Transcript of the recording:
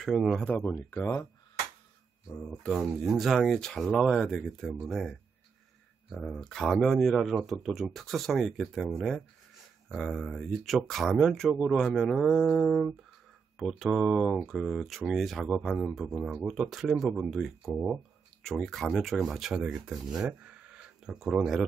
표현을 하다 보니까 어떤 인상이 잘 나와야 되기 때문에 가면이라는 어떤 또 좀 특수성이 있기 때문에 이쪽 가면 쪽으로 하면은 보통 그 종이 작업하는 부분하고 또 틀린 부분도 있고 종이 가면 쪽에 맞춰야 되기 때문에 그런 애로.